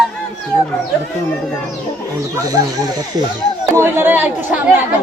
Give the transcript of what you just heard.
মহিলারা একটু সামনে।